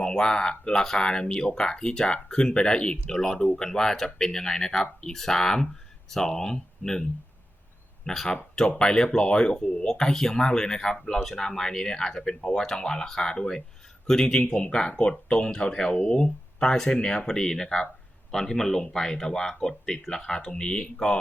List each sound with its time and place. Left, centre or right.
0.0 s speech: centre